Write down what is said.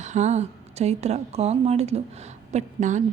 ಹಾಂ, ಚೈತ್ರ ಕಾಲ್ ಮಾಡಿದ್ಲು, ಬಟ್ ನಾನು.